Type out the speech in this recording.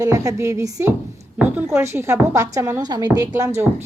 লেখা দিয়ে দিছি, নতুন করে শিখাবো, বাচ্চা মানুষ। আমি দেখলাম যে ও।